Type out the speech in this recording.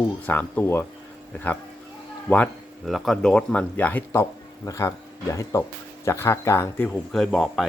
3 ตัวนะครับ วัดแล้วก็โดสมันอย่าให้ตกนะครับ อย่าให้ตกจากค่ากลางที่ผมเคยบอกไป